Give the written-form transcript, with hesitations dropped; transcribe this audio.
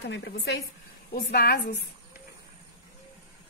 Também pra vocês os vasos.